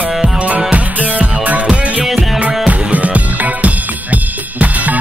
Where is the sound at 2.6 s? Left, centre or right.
Right.